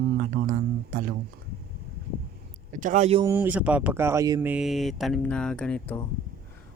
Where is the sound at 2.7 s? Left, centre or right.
Right.